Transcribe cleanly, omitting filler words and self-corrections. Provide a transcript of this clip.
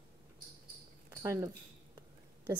Kind of.